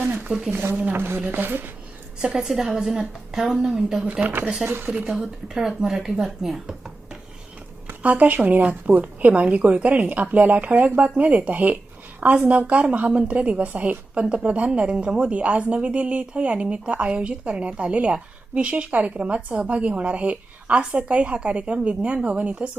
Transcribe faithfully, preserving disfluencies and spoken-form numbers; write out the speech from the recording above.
नागपूर केंद्रावरून आम्ही बोलत आहोत. सकाळचे दहा वाजून अठ्ठावन्न मिनिटं होत आहेत. प्रसारित करीत आहोत ठळक मराठी बातम्या. आकाशवाणी नागपूर, हेमांगी कुलकर्णी आपल्याला ठळक बातम्या देत आहे. आज नवकार महामंत्र दिवस आहे. पंतप्रधान नरेंद्र मोदी आज नवी दिल्ली इथं यानिमित्त आयोजित करण्यात आलेल्या विशेष कार्यक्रमात सहभागी होणार आहे. आज सकाळी हा कार्यक्रम विज्ञान भवन इथं.